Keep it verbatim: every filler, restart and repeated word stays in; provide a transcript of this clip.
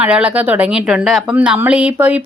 മഴകളൊക്കെ തുടങ്ങിയിട്ടുണ്ട്. അപ്പം നമ്മൾ ഈ ഇപ്പോൾ ഈ.